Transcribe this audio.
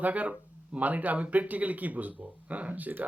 থাকার মানেটা আমি প্র্যাকটিক্যালি কি বুঝবো, হ্যাঁ, সেটা।